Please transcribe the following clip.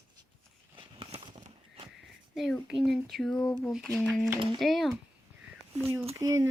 네, 여기는 듀오북이 있는데요. 뭐 여기에는.